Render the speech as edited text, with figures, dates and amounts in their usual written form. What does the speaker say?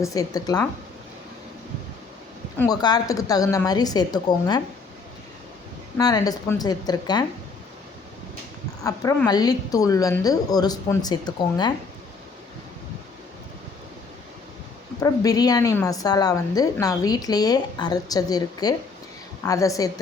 சேர்த்துக்கலாம். உங்கள் காரத்துக்கு தகுந்த மாதிரி சேர்த்துக்கோங்க. நான் 2 ஸ்பூன் சேர்த்துருக்கேன். அப்புறம் மல்லித்தூள் வந்து 1 ஸ்பூன் சேர்த்துக்கோங்க. அப்புறம் பிரியாணி மசாலா வந்து நான் வீட்டிலையே அரைச்சது இருக்குது, அதை சேர்த்து.